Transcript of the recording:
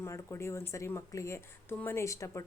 ಮಾಡಿಕೊಡಿ ಒಂದು ಸರಿ ಮಕ್ಕಳಿಗೆ, ತುಂಬಾ ಇಷ್ಟಪಟ್ಟು.